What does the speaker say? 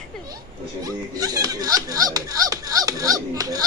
就像你伫这个时间内，就来一直。